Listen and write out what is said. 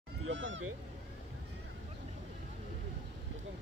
역강 돼? 역강.